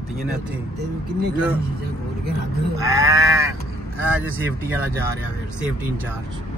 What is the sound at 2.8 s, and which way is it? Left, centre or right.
Sheep, centre.